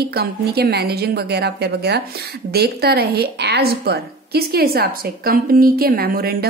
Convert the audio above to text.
Company के managing वगैरह affair वगैरह देखता रहे, एज पर किसके हिसाब से, कंपनी के मेमोरेंडम।